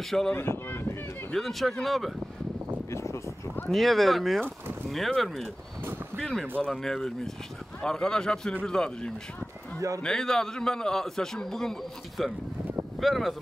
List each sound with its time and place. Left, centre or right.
0.3 s speech: left
1.3 s speech: centre
2.9 s a sound: left
3.7 s a man's voice: centre
9.8 s a man's voice: right
10.0 s a man's voice: centre